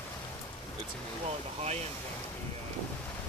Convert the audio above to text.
It's Well, the high end one, the.